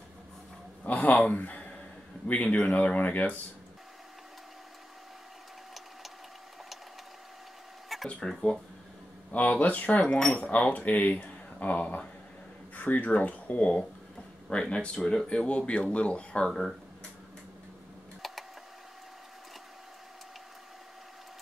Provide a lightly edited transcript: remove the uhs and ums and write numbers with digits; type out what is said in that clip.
We can do another one, I guess. That's pretty cool. Let's try one without a pre-drilled hole right next to it. It will be a little harder.